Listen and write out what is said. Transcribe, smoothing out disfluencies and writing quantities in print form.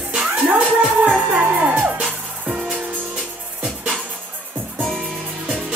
No bratwurst back there.